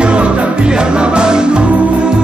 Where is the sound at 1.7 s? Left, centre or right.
Right.